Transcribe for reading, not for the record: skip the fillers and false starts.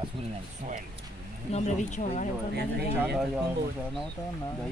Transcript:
Basura en el suelo. No, hombre, bicho, agarra. No, no nada.